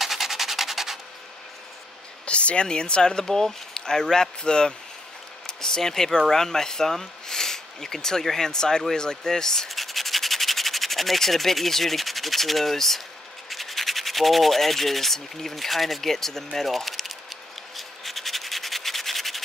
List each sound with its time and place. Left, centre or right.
0.0 s rub: centre
2.2 s speech: left
9.7 s rub: centre
16.5 s a sound: centre